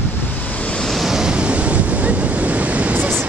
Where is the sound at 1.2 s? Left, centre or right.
Right.